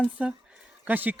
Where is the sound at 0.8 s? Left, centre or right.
Right.